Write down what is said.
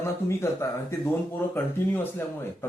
तुम्ही करता आणि ते दोन पोरं कंटिन्यू असल्यामुळे.